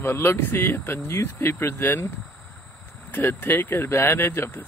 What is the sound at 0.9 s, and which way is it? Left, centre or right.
Speech, left.